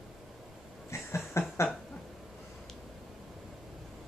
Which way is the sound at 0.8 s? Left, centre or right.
Left.